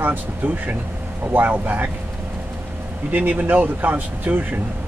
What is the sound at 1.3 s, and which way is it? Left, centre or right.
Speech, right.